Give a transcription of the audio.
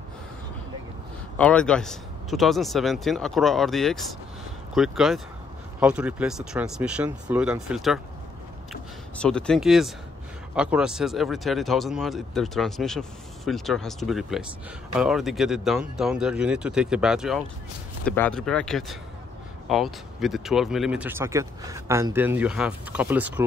All right guys, 2017 Acura RDX, quick guide how to replace the transmission fluid and filter. So the thing is, Acura says every 30,000 miles the transmission filter has to be replaced. I already get it done down there. You need to take the battery out, the battery bracket out with the 12 millimeter socket, and then you have a couple of screws.